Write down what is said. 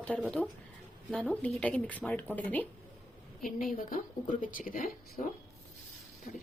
ಇರ್ಬೋದು, ನಾನು ನೀಟಾಗಿ ಮಿಕ್ಸ್ ಮಾಡಿ ಇಟ್ಕೊಂಡಿದ್ದೀನಿ. ಎಣ್ಣೆ ಇವಾಗ ಉಗುರು ಬೆಚ್ಚಗಿದೆ. ಸೊ ನೋಡಿ.